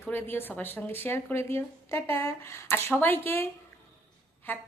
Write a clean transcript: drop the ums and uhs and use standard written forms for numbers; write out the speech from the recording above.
করে দিও, সবার সঙ্গে শেয়ার করে দিও। টাটা। আর সবাইকে।